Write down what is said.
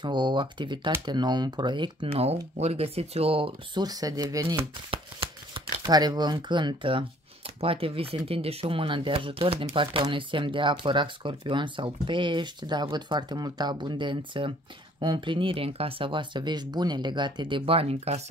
O activitate nouă, un proiect nou, ori găsiți o sursă de venit care vă încântă. Poate vi se întinde și o mână de ajutor din partea unui semn de apă, rac, scorpion sau pești, dar văd foarte multă abundență, o împlinire în casa voastră, vești bune legate de bani în casa.